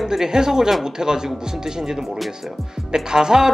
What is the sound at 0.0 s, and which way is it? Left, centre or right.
Speech, centre.